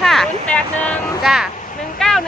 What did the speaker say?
ค่ะ 081 จ้า 19